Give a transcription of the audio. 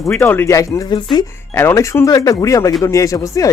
ঘুড়িটা already এনে ফেলছি, আর অনেক সুন্দর একটা ঘুড়ি আমরা কিন্তু নিয়ে এসে পড়ছি।